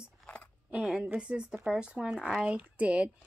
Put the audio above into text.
And this is the first one I did.